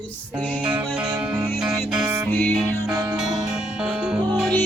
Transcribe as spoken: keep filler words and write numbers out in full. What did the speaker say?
Пусти мене, милий, пусти додому, на дворі.